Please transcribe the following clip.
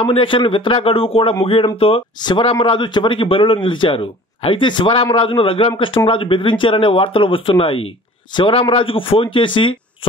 నామినేషన్ల విత్డ్రా గడువు కూడా ముగియడంతో శివరామరాజు చివరికి బరిలో నిలిచారు. అయితే శివరామరాజును రఘురామకృష్ణంరాజు బెదిరించారనే వార్తలు వస్తున్నాయి. శివరామరాజుకు ఫోన్ చేసి